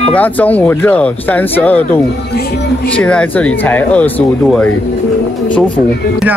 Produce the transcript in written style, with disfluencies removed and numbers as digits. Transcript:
我刚刚中午热32度，现在这里才25度而已，舒服。